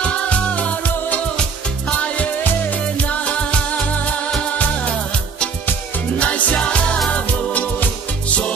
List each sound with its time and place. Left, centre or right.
0.0 s music: left
3.0 s music: left
6.1 s music: left